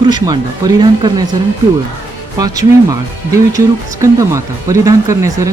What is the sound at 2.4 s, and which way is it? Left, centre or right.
Speech, centre.